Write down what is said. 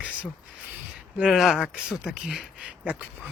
Relaksu, taki jak.